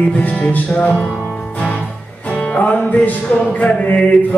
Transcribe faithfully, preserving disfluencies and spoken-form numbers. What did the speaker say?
Bist dich ab, an dich kommt keine.